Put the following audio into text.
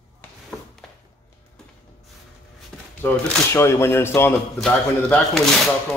So just to show you, when you're installing the back window, the back window use Velcro.